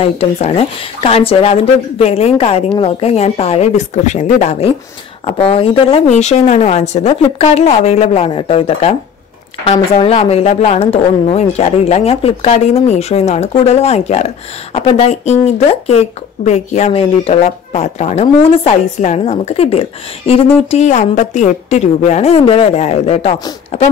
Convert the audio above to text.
Items ആണ് കാണിച്ചു തരാം. അതിന്റെ വിലയും കാര്യങ്ങളൊക്കെ ഞാൻ താഴെ ഡിസ്ക്രിപ്ഷനിൽ ഇടാവേ. അപ്പോൾ ഇതെല്ലാം മീഷോയിൽ നിന്നാണ് വാങ്ങിച്ചത്. ഫ്ലിപ്കാർട്ടിൽ അവൈലബിൾ ആണ് കേട്ടോ ഇതൊക്കെ. ആമസോണിൽ അവൈലബിൾ ആണെന്ന് തോന്നുന്നു, എനിക്കറിയില്ല. ഞാൻ ഫ്ലിപ്കാർട്ടിൽ നിന്നും മീഷോയിൽ നിന്നാണ് കൂടുതൽ വാങ്ങിക്കാറ്. അപ്പോൾ എന്താ ഇത് കേക്ക് ബേക്ക് ചെയ്യാൻ വേണ്ടിയിട്ടുള്ള പാത്രമാണ്. 3 സൈസിലാണ് നമുക്ക് കിട്ടിയത്. 258 രൂപയാണ് ഇതിന്റെ വില ആയത് കേട്ടോ. അപ്പം